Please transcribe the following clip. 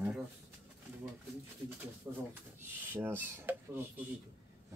Раз, два, три, четыре, пять. Пожалуйста. Сейчас. Пожалуйста, возьмите.